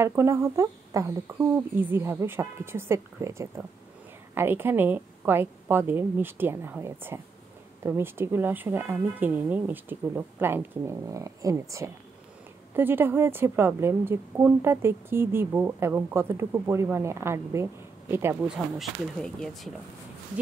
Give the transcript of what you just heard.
চারকোনা হতো তাহলে খুব ইজিভাবে সব কিছু সেট হয়ে যেত। আর এখানে কয়েক পদের মিষ্টি আনা হয়েছে। তো মিষ্টিগুলো আসলে আমি কিনিনি, মিষ্টিগুলো ক্লায়েন্ট কিনে এনেছে। তো যেটা হয়েছে প্রবলেম যে কোনটাতে কি দিব এবং কতটুকু পরিমাণে আঁটবে এটা বোঝা মুশকিল হয়ে গিয়েছিল।